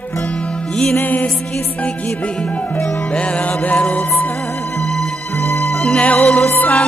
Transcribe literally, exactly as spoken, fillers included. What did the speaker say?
Yine eskisi gibi beraber olsak, ne olursan.